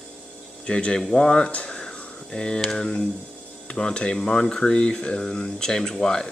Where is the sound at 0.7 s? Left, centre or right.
Left.